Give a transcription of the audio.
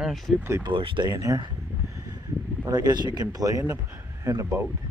A few people are staying here, but I guess you can play in the boat.